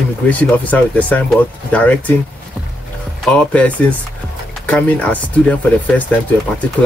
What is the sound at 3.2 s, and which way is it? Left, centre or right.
Speech, centre.